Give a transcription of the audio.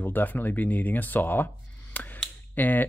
You will definitely be needing a saw.